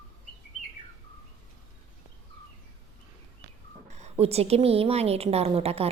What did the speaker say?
ഉച്ചയ്ക്ക് മീൻ വാങ്ങിയിട്ടുണ്ടായിരുന്നു കേട്ടോ.